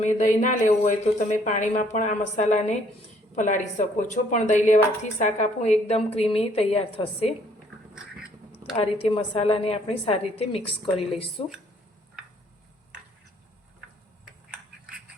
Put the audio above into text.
તમે દહીં ના લેવું હોય તો તમે પાણીમાં પણ આ મસાલાને પલાળી શકો છો, પણ દહીં લેવાથી શાક આપણું એકદમ ક્રીમી તૈયાર થશે. તો આ રીતે મસાલાને આપણે સારી રીતે મિક્સ કરી લઈશું.